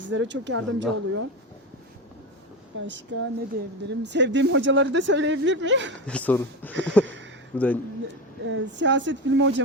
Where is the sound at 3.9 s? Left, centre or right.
Right.